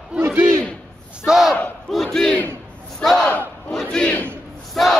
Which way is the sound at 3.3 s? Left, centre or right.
Left.